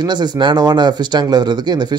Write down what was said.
சின்ன size நேனோவான fish டேங்க்ல வர்றதுக்கு இந்த ஃபிஷ்.